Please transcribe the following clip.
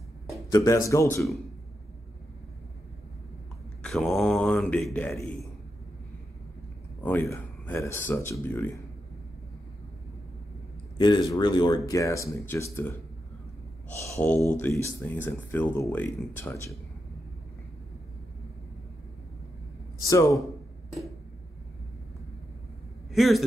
The best go-to. Come on, Big Daddy. Oh yeah, that is such a beauty. It is really orgasmic just to hold these things and feel the weight and touch it. So here's the